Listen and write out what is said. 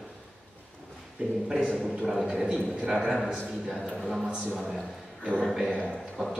Dell'impresa culturale creativa, che era la grande sfida della programmazione europea.